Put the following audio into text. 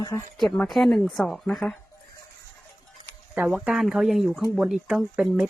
นะคะ เก็บมาแค่1 ศอกนะคะ แต่ว่าก้านเขายังอยู่ข้างบนอีกต้องเป็นเม็ด